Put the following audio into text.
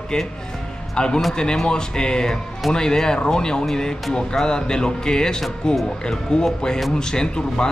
Que algunos tenemos una idea errónea, una idea equivocada de lo que es el Cubo. El Cubo pues es un centro urbano.